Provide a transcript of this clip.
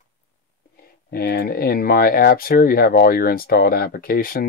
And in My Apps here, you have all your installed applications.